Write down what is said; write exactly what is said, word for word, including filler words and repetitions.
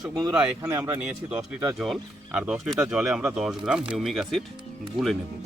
দর্শক বন্ধুরা, এখানে আমরা নিয়েছি দশ লিটার জল, আর দশ লিটার জলে আমরা দশ গ্রাম হিউমিক অ্যাসিড গুলে নেব।